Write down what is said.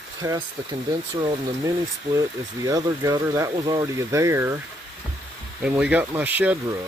Past the condenser on the mini split is the other gutter. That was already there. And we got my Shedrub.